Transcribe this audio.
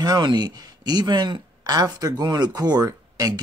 County, even after going to court and